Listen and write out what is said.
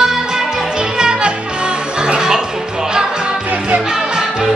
Muscle car.